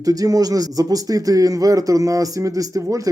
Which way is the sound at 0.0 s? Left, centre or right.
Right.